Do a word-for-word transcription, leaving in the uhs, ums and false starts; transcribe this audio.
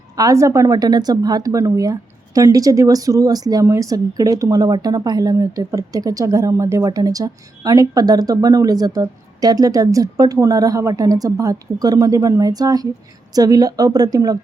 आज आपण वाटाण्याचा भात बनवूया. थंडीचे दिवस सुरू असल्यामुळे सगळीकडे तुम्हाला वाटाणा पाहायला मिळतोय. प्रत्येकाच्या घरामध्ये वाटाण्याच्या अनेक पदार्थ बनवले जातात. त्यातल्या त्यात झटपट होणारा हा वाटाण्याचा भात कुकरमध्ये बनवायचा आहे. चवीला अप्रतिम लागतो.